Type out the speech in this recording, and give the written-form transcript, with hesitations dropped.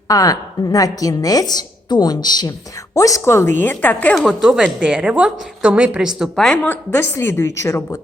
А на кінець тонші. Ось коли таке готове дерево, то ми приступаємо до слідуючої роботи.